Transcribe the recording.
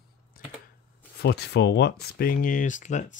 44 watts being used. Let's